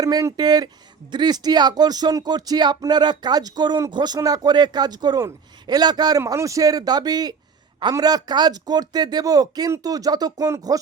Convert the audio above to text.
ডিপার্টমেন্টের দৃষ্টি আকর্ষণ করছি, আপনারা কাজ করুন, ঘোষণা করে কাজ করুন। এলাকার মানুষের দাবি, আমরা কাজ করতে দেব, কিন্তু যতক্ষণ।